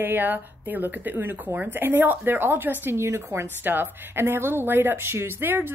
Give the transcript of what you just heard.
They look at the unicorns, and they're all dressed in unicorn stuff, and they have little light up shoes. They're